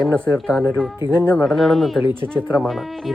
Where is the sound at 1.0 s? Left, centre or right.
Right.